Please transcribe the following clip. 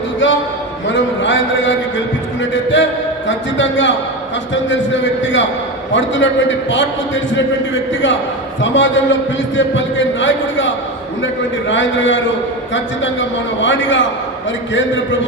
మనం రాజేంద్ర గారిని గెలిపించుకున్నట్టయితే ఖచ్చితంగా కష్టం తెలిసిన వ్యక్తిగా, పడుతున్నటువంటి పాటలు తెలిసినటువంటి వ్యక్తిగా, సమాజంలో పిలిస్తే పలికే నాయకుడిగా ఉన్నటువంటి రాజేంద్ర గారు ఖచ్చితంగా మన వాడిగా మరి కేంద్ర ప్రభుత్వం.